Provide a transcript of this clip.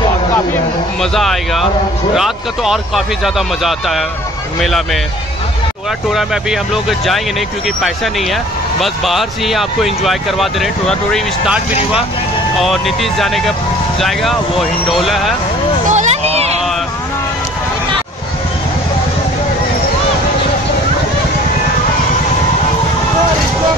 काफ़ी मज़ा आएगा। रात का तो और काफ़ी ज़्यादा मज़ा आता है मेला में। टोरा टोरा में अभी हम लोग जाएंगे नहीं क्योंकि पैसा नहीं है, बस बाहर से ही आपको एंजॉय करवा दे रहे हैं। टोरा टोरी स्टार्ट भी नहीं हुआ और नीतीश जाने का जाएगा, वो हिंडोला है। और।